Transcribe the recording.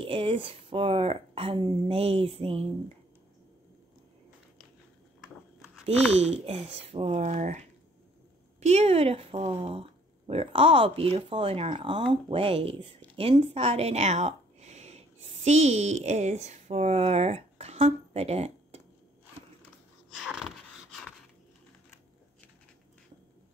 Is for amazing. B is for beautiful. We're all beautiful in our own ways, inside and out. C is for confident.